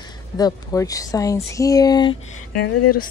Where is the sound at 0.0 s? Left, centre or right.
Centre.